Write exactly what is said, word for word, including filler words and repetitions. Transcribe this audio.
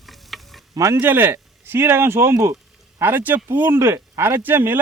மஞ்சள், சீரகம், சோம்பு, அரைச்ச பூண்டு, அரைச்ச மிளகு.